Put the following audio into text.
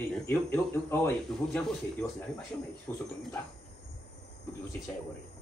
Olha, eu vou dizer a você, eu assinava embaixo também, se fosse eu não dava. Do que você disser agora.